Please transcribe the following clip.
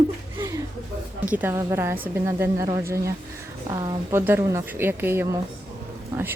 Нікіта вибирає собі на день народження подарунок, який йому.